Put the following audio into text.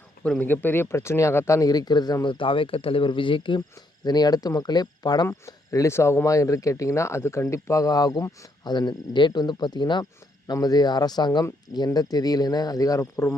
ஒரு மிகப்பெரிய பிரச்சனையாகத்தான் இருக்கிறது நமது தவெக தலைவர் விஜய்க்கு. இதனை அடுத்து மக்களே, படம் ரிலீஸ் ஆகுமா என்று கேட்டிங்கன்னா அது கண்டிப்பாக ஆகும். அதன் டேட் வந்து பார்த்திங்கன்னா நமது அரசாங்கம் எந்த தேதியில் என அதிகாரப்பூர்வமாக.